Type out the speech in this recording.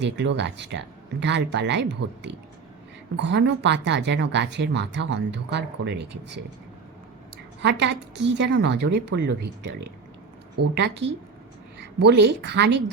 দেখল গাছটা ডালপালায় ভর্তি, ঘন পাতা যেন গাছের মাথা অন্ধকার করে রেখেছে। হঠাৎ কি যেন নজরে পড়ল ভিক্টরের। ওটা কি বলে খানিক।